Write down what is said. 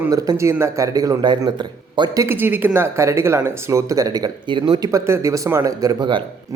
നൃത്തം ചെയ്യുന്ന കരടികൾ ഉണ്ടായിരുന്നത്രേ. ഒറ്റയ്ക്ക് ജീവിക്കുന്ന കരടികളാണ് സ്ലോത്ത് കരടികൾ. 210 ദിവസമാണ് ഗർഭകാലം.